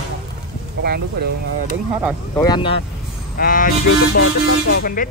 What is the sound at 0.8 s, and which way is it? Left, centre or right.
Speech, right.